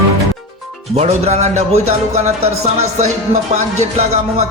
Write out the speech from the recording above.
વડોદરાના ડભોઈ તાલુકાના તરસાણા સહિતમાં 5 જેટલા ગામોમાં.